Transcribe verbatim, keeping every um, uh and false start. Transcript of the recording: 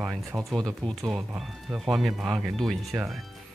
把你操作的步骤，把这画面把它给录影下来。